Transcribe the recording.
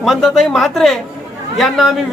मंदाताई म्हात्रे यांना आम्ही.